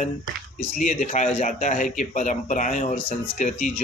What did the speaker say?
इसलिए दिखाया जाता है कि परंपराएं और संस्कृति जो।